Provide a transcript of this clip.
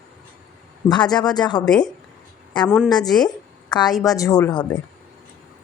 ভাজা ভাজা হবে, এমন না যে কাই বা ঝোল হবে।